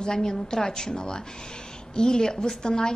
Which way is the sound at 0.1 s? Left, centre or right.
Left.